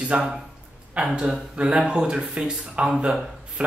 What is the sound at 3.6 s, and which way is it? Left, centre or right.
Speech, right.